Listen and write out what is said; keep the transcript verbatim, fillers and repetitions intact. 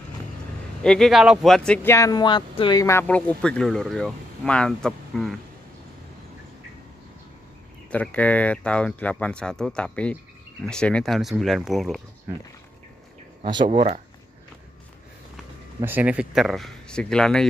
Iki kalau buat cikian muat lima puluh kubik lho, lur, yo. Mantep. Hmm. Truk tahun delapan puluh satu tapi mesinnya tahun sembilan puluh, lur. Hmm. Masuk ora? Mesinnya Victor, sikilannya.